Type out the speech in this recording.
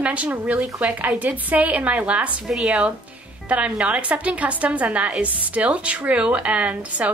Mention really quick, I did say in my last video that I'm not accepting customs, and that is still true, and so